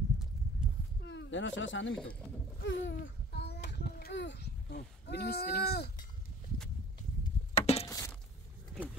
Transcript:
نه، چرا سنده می تو؟ بنویس، بنویس.